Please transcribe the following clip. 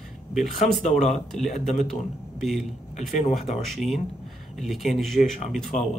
بالخمس دورات اللي قدمتهم بال 2021 اللي كان الجيش عم بيتفاوض.